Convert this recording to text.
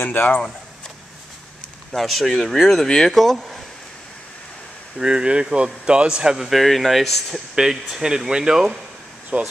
And down. Now I'll show you the rear of the vehicle. The rear vehicle does have a very nice big tinted window, as well as